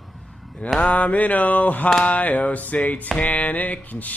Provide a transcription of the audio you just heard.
And I'm in Ohio, satanic and.